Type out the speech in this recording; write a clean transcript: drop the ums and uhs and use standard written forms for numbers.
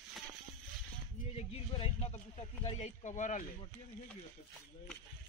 ये जे गिर गई रही ना तो दूसरा की गाड़ी आई कवर ले।